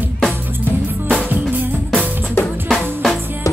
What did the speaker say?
我说年复一年，人生都转之前。